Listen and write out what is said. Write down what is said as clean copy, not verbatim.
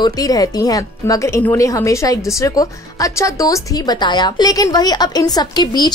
होती रहती हैं, मगर इन्होंने हमेशा एक दूसरे को अच्छा दोस्त ही बताया। लेकिन वही अब इन सबके बीच।